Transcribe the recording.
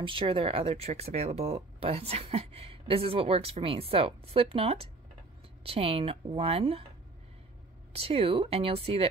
I'm sure there are other tricks available, but this is what works for me. So slip knot, chain 1, 2, and you'll see that